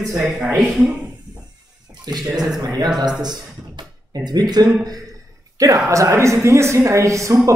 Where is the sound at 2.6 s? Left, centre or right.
Right.